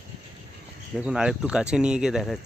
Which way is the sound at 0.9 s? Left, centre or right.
Centre.